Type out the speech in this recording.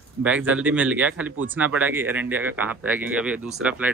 Bag जल्दी मिल गया, खाली पूछना पड़ा कि एयर इंडिया का कहाँ पे है, क्योंकि अभी दूसरा फ्लाइट।